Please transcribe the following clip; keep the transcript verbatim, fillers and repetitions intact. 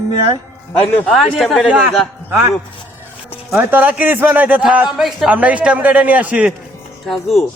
নিয়ে আয়। আই নু, স্ট্যাম্প কেটে নিয়ে যা। ওই তোরা ক্রিস বানাইতে থাক, আমরা স্ট্যাম্প কেটে নিয়ে আসি। সাজু।